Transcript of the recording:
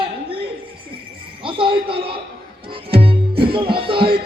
ರಸ ಆಯ್ತಲ್ಲ, ಇದು ರಸ.